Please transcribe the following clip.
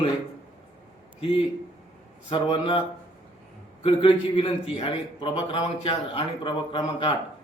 नये ही सर्वांना कळकळीची विनंती. आणि प्रभाग क्रमांक 4 आणि प्रभाग क्रमांक 8.